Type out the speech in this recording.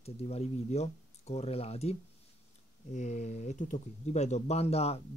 Di vari video correlati e tutto qui. Ripeto, banda.